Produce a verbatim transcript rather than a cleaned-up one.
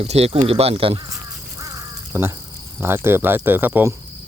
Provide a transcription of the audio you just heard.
เทกุ้งอยู่บ้านกัน นะหลายเติบหลายเติบครับผม